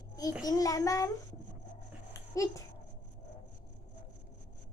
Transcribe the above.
Eating lemon. Eat.